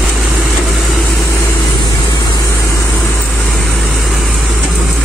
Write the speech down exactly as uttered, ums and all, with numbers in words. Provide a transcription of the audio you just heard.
(no speech)